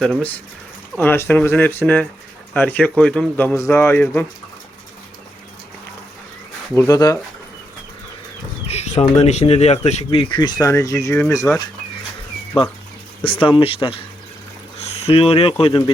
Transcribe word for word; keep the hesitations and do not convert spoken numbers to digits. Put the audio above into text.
Anaçlarımız. Anaçlarımızın hepsine erkek koydum. Damızlığa ayırdım. Burada da şu sandığın içinde de yaklaşık bir iki yüz tane civcivimiz var. Bak, ıslanmışlar. Suyu oraya koydum.